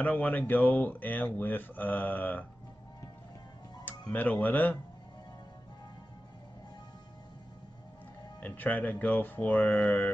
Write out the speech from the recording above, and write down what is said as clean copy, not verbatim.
Of want to go in with Meloetta and try to go for